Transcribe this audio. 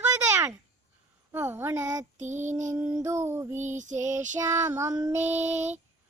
കവിതയാണ്. ഓണത്തിനെന്തു വിശേഷമമ്മേ?